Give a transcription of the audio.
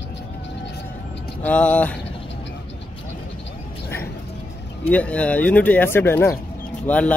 You need to accept, होइन, what.